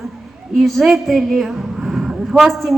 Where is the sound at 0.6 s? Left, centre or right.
Centre.